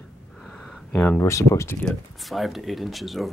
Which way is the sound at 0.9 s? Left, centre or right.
Left.